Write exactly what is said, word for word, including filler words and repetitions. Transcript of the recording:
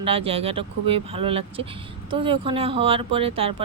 জায়গাটা খুবই ভালো লাগছে। তো ওখানে হওয়ার পরে তারপর।